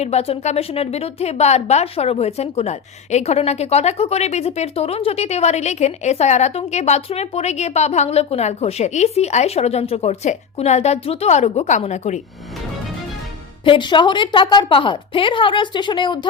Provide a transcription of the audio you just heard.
নির্বাচন কমিশনের বিরুদ্ধে বারবার সরব হয়েছেন কুণাল। এই ঘটনাকে কটাক্ষ করে বিজেপির তরুণ জ্যোতি তেওয়ারি লেখেন, এসআইআর আতঙ্কে বাথরুমে পড়ে গিয়ে পা ভাঙল কুণাল ঘোষের। ইসিআই ষড়যন্ত্র করছে। কুণাল দার দ্রুত আরোগ্য কামনা করি। ফের শহরের টাকার পাহাড়, ফের হাওড়া স্টেশনে উদ্ধার।